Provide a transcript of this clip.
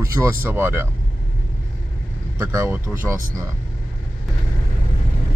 Случилась авария. Такая вот ужасная.